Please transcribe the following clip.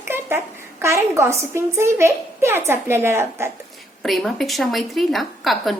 करतात, कारण गॉसिपिंगचाही वेड त्याच आपल्याला लावतात. प्रेमापेक्षा मैत्रीला काकण.